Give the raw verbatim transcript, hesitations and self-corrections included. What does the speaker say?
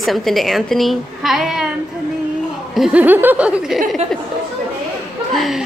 Something to Anthony? Hi, Anthony. Okay.